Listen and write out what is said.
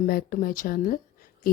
Back to my channel.